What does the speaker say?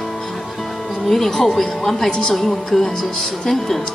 我怎么有点后悔呢？我安排几首英文歌还真是。真的。